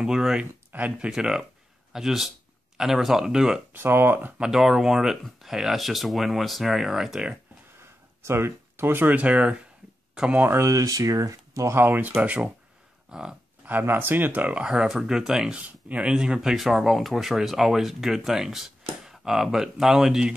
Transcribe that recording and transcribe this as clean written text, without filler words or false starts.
Blu-ray, I had to pick it up. I never thought to do it. Saw it, my daughter wanted it. Hey, that's just a win-win scenario right there. So, Toy Story Terror, come on early this year, little Halloween special. I have not seen it though. I've heard good things. You know, anything from Pixar involving Toy Story is always good things. But not only do you